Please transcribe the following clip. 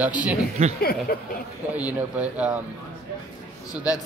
You know, but so that's.